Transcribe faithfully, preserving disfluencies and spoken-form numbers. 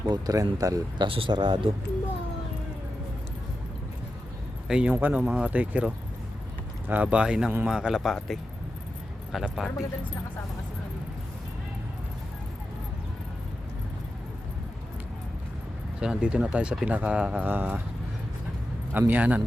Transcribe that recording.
Boat rental. Kaso sarado. Ayun yung kano mga katekero. Ah, bahay ng mga kalapate. Kalapati. Pero maganda rin sila kasama kasi So nandito na tayo sa pinaka ah, Amianan.